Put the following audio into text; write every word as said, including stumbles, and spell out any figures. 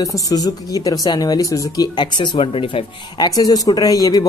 दोस्तों सुजुकी की तरफ से आने वाली Suzuki Access one twenty five. Access जो स्कूटर है ये भी।